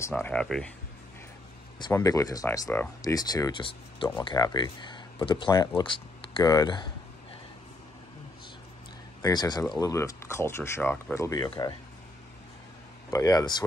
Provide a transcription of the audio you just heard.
It's not happy. This one big leaf is nice though. These two just don't look happy. But the plant looks good. I think it has a little bit of culture shock, but it'll be okay. But yeah, the